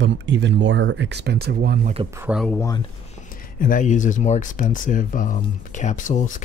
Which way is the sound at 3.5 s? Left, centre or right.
Left.